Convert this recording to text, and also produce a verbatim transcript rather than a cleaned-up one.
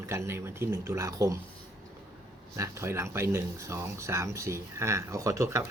กันในวันที่ หนึ่ง ตุลาคม นะถอยหลังไป หนึ่ง สอง สาม สี่ ห้าเอาขอโทษครับ